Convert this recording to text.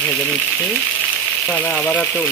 ভেজে নিচ্ছি। তো আমি আবার একটু।